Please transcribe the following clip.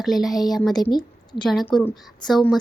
टाकलेला आहे यामध्ये मी, जेणेकरून चव मस्त.